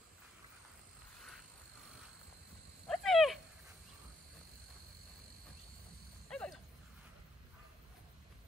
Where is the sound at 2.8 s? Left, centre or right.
Centre.